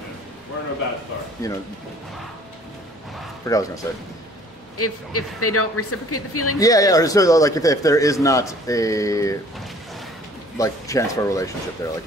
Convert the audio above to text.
You know, forgot what I was going to say. If they don't reciprocate the feelings? Yeah. So like if there is not a like chance for a relationship there, like.